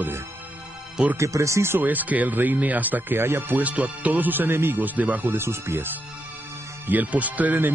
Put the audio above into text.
Porque preciso es que él reine hasta que haya puesto a todos sus enemigos debajo de sus pies. Y el postrer enemigo